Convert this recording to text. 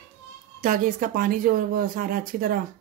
ताकि इसका पानी जो है वो सारा अच्छी तरह।